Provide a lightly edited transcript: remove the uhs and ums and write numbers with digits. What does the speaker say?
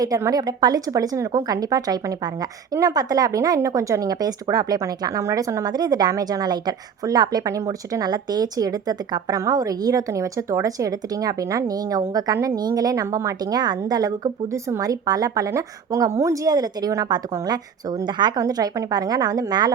Lighter மாதிரி அப்படியே பளிச்சு பளிச்சுன்னு இருக்கும். கண்டிப்பாக ட்ரை பண்ணி பாருங்கள். இன்னும் பத்தலை அப்படின்னா இன்னும் கொஞ்சம் நீங்கள் பேஸ்ட் கூட அப்ளை பண்ணிக்கலாம். நான் முன்னாடியே சொன்ன மாதிரி இது டேமேஜான லைட்டர். ஃபுல்லாக அப்ளை பண்ணி முடிச்சுட்டு நல்லா தேய்ச்சி எடுத்ததுக்கு அப்புறமா ஒரு ஈர துணி வச்சு தொடச்சி எடுத்துட்டீங்க அப்படின்னா நீங்கள் உங்கள் கண்ணை நீங்களே நம்ப மாட்டீங்க. அந்த அளவுக்கு புதுசு மாதிரி பல பலன்னு உங்கள் மூஞ்சியே அதில் தெரியும்னா பார்த்துக்கோங்களேன். ஸோ இந்த ஹேக்கை வந்து ட்ரை பண்ணி பாருங்கள். நான் வந்து மேலே